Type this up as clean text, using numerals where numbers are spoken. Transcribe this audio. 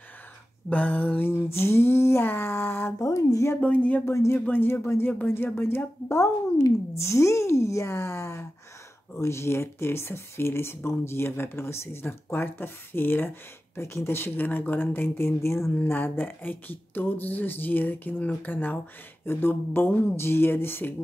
Bom dia! Bom dia, bom dia, bom dia, bom dia, bom dia, bom dia, bom dia, bom dia! Hoje é terça-feira, esse bom dia vai pra vocês na quarta-feira. Pra quem tá chegando agora não tá entendendo nada, é que todos os dias aqui no meu canal eu dou bom dia de segunda.